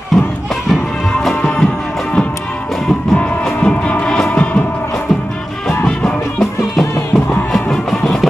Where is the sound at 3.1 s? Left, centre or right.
Left.